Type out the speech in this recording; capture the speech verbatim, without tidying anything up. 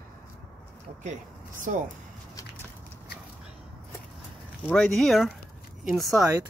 Okay, so right here inside.